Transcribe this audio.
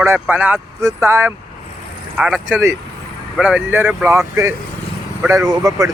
ഇവിടെ പനാത്ത് തായം അടച്ചത് ഇവിടെ വലിയൊരു ബ്ലോക്ക് ഇവിടെ രൂപപ്പെടുത്തി.